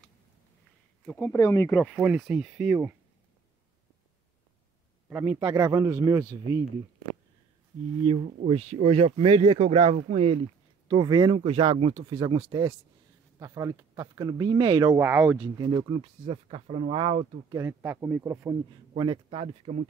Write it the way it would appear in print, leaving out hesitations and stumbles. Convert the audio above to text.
Eu comprei um microfone sem fio pra mim tá gravando os meus vídeos. E hoje é o primeiro dia que eu gravo com ele. Tô vendo que eu já fiz alguns testes. Tá falando que tá ficando bem melhor o áudio, entendeu? Que não precisa ficar falando alto, que a gente tá com o microfone conectado, fica muito